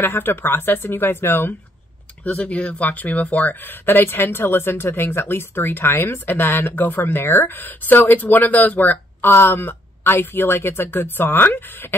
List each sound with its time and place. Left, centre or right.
0.0 s speech: left
2.2 s speech: left